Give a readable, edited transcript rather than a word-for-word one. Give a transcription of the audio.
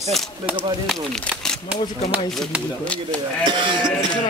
Mai gaba da ne. Ma wasu kama yi su biyu.